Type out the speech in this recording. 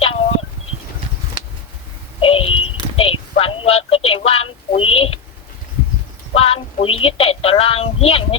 จั่งได้ฝันว่าคือได้หว่านปุ๋ย หว่านปุ๋ยอยู่ใต้ตารางเฮือน